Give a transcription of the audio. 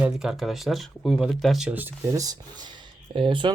Geldik arkadaşlar. Uyumadık, ders çalıştık deriz. Son.